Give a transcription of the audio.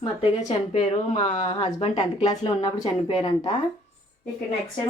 మా అత్తయ్య గారు చనిపోయారు. మా హస్బెండ్ 10th క్లాస్లో ఉన్నప్పుడు చనిపోయారంట. ఇక్కడ నెక్స్ట్.